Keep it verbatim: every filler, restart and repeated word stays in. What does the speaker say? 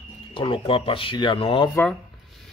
Colocou a pastilha nova.